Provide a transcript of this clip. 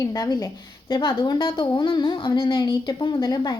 ഉണ്ടാവില്ലേ, ചിലപ്പോൾ അതുകൊണ്ടാ തോന്നുന്നു അവനൊന്ന് എണീറ്റപ്പം മുതൽ.